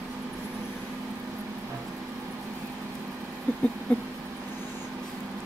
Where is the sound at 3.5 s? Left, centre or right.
Left.